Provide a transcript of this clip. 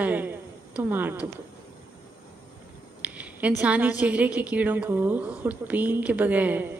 तो मार दो। इंसानी चेहरे के कीड़ों को खुर्दबीन के बगैर।